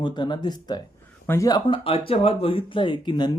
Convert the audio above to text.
होताना दिसत आहे. म्हणजे आपण आजच्या भागात बघितलंय की.